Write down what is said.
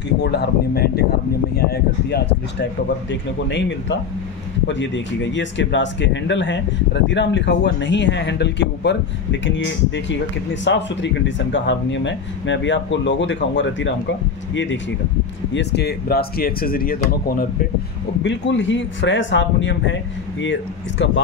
कि old harmonium में, antique harmonium में ही आया करती है। आजकल इस टाइप का वर्क देखने को नहीं मिलता। और ये देखिएगा, ये इसके ब्रास के हैंडल हैं, रतिराम लिखा हुआ नहीं है हैंडल के ऊपर, लेकिन ये देखिएगा कितनी साफ़ सुथरी कंडीशन का हारमोनियम है। मैं अभी आपको लोगो दिखाऊंगा रतिराम का। ये देखिएगा, ये इसके ब्रास की एक्सेसरी है दोनों कॉर्नर पे, और बिल्कुल ही फ्रेश हारमोनियम है। ये इसका।